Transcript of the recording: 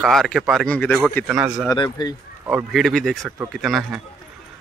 Car के parking भी देखो कितना ज़्यादा है भाई, और भीड़ भी देख सकते हो कितना है।